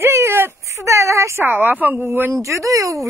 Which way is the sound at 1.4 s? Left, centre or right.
Right.